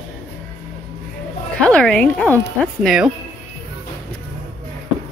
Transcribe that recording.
Coloring? Oh, that's new.